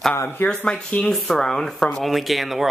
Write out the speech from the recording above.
Here's my king's throne from Only Gay in the World.